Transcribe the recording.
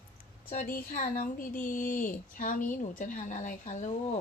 สวัสดีค่ะน้องดีๆ เช้านี้หนูจะทานอะไรคะลูก?